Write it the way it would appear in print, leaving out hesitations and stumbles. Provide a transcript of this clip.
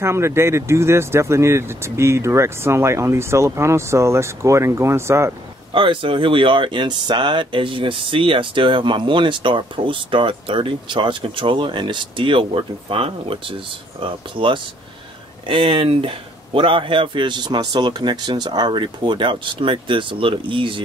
Time of the day to do this, definitely needed it to be direct sunlight on these solar panels, so let's go ahead and go inside. Alright, so here we are inside. As you can see, I still have my Morningstar ProStar 30 charge controller, and it's still working fine, which is a plus. And what I have here is just my solar connections I already pulled out just to make this a little easier.